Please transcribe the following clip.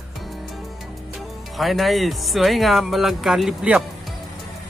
ภายในสวยงามอลังการเรียบๆ